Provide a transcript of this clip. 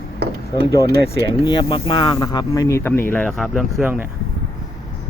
เครื่องยนต์เนี่ยเสียงเงียบมากๆนะครับ ไม่มีตำหนิเลยหรอกครับ เรื่องเครื่องเนี่ย